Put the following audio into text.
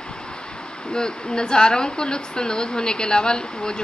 नज़ारों को लुत्फ़अंदोज़ होने के अलावा वो जो।